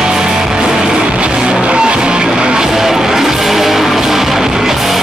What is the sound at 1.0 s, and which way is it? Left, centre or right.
Music, right.